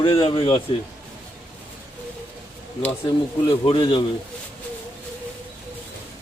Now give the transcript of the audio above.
ভরে যাবে গাছে, গাছে মুকুলে ভরে যাবে।